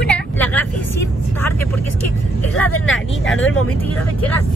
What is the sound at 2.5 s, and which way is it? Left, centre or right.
Speech, left.